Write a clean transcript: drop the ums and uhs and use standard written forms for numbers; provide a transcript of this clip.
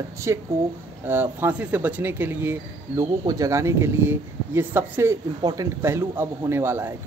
बच्चे को फांसी से बचने के लिए, लोगों को जगाने के लिए ये सबसे इम्पोर्टेंट पहलू अब होने वाला है।